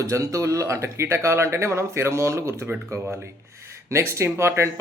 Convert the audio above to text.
జంతువులు అంటే కీటకాలు అంటేనే మనం ఫెరమోన్లు గుర్తుపెట్టుకోవాలి. Next important.